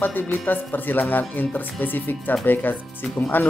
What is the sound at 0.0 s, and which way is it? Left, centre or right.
Speech, left.